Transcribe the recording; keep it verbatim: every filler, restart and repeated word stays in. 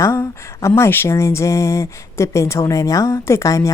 အမှိုက်ရှင်းလင်းခြင်း၊သစ်ပင်ချုံနွယ်များ၊သစ်ကိုင်းများ။